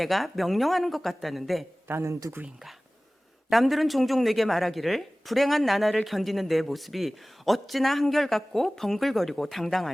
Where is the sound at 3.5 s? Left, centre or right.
Centre.